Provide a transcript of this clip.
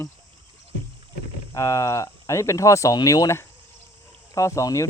อันนี้เป็นท่อ 2 นิ้วนะ ท่อ 2 นิ้ว